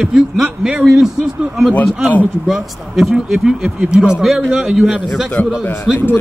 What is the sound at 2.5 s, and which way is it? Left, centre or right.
Speech, centre.